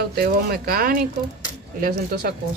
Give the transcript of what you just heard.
Usted va a un mecánico y le hacen toda esa cosa.